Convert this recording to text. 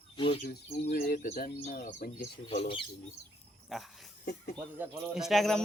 ફેસબુકમાં 1085 follower થઈ ગયું. Instagram.